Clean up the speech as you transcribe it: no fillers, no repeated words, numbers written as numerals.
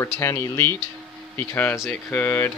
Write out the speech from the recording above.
410 Elite because it could